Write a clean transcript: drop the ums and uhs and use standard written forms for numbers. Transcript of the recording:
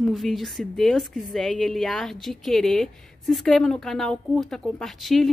Vídeo, se Deus quiser e Ele há de querer. Se inscreva no canal, curta, compartilhe.